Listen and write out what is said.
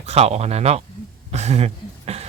ข้าวหั้นน่ะเนาะ